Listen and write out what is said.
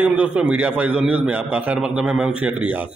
दोस्तों, media फैज़ोन news में आपका खैर मकदम है। मैं हूं शेख रियाज।